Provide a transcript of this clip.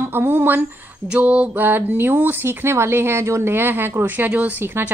अमूमन जो न्यू सीखने वाले हैं, जो नए हैं क्रोशिया जो सीखना।